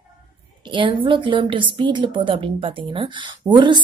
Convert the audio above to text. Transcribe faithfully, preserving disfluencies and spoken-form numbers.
எவ்வளோ கிலோமீட்டர் ஸ்பீடில் போகுது அப்படின்னு பார்த்தீங்கன்னா ஒரு.